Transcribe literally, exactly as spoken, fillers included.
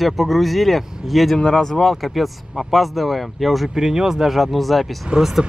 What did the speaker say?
Погрузили, едем на развал, капец, опаздываем. Я уже перенес даже одну запись. Просто.